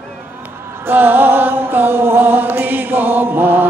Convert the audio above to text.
Kau kau hari ko ma.